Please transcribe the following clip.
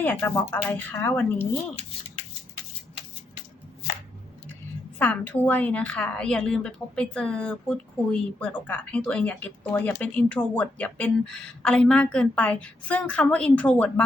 อยากจะบอกอะไรคะวันนี้ สามถ้วยนะคะ อย่าลืมไปพบไปเจอพูดคุย เปิดโอกาสให้ตัวเองอย่าเก็บตัว อย่าเป็น introvert อย่าเป็นอะไรมากเกินไป ซึ่งคำว่า introvert บาง